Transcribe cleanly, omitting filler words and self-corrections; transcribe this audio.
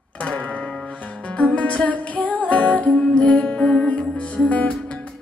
I'm talking loud in devotion.